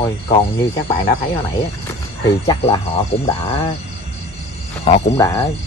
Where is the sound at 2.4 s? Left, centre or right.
Centre.